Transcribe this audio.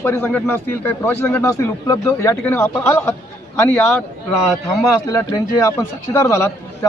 व्यापारी संघटना असतील, काही प्रवासी संघटना असतील, उपलब्ध या ठिकाणी आपण आलात आणि या थांबा असलेल्या ट्रेनचे आपण साक्षीदार झालात. त्या.